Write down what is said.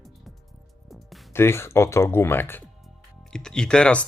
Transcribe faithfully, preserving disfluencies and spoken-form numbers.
tych oto gumek. I, i teraz.